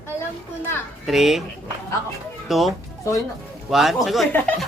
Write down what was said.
Alam ko na. 3, 2, So, yun. 1, sagot.